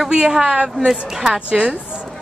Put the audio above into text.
We have Miss Patches.